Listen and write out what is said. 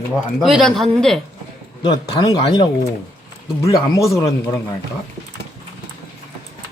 이거 안 왜 난 닿는데? 너 다는 거 아니라고. 너 물약 안 먹어서 그런 거라니까.